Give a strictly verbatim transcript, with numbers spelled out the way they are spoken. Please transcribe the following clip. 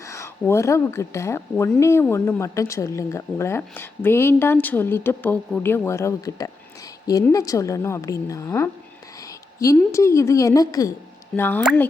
உறவுக்கிட்ட ஒன்றே ஒன்று மட்டும் சொல்லுங்கள். உங்களை வேண்டான்னு சொல்லிட்டு போகக்கூடிய உறவுக்கிட்ட என்ன சொல்லணும் அப்படின்னா, இன்று இது எனக்கு, நாளை.